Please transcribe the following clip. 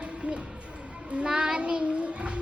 Nane.